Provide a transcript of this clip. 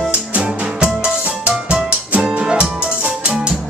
(no speech)